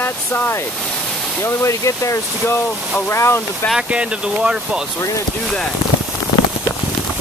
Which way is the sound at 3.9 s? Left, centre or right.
Centre.